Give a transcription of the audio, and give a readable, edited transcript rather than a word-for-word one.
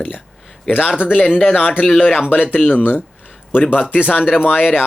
യഥാർത്ഥത്തിൽ എൻ്റെ നാട്ടിലുള്ള ഒരു അമ്പലത്തിൽ നിന്ന് ഒരു ഭക്തിസാന്ദ്രമായ.